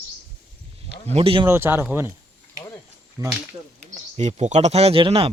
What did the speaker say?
মুটি চামড়া চার হবে না। না, এই পোকাটা থাকা যেটা না।